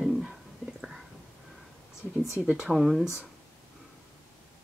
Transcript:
And there. So you can see the tones.